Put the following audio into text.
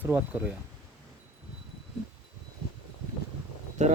सुरुवात करूया. तर.